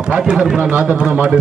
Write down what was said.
Party తరఫున నా తరఫున మాట.